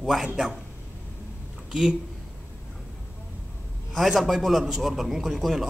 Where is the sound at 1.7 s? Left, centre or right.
Centre.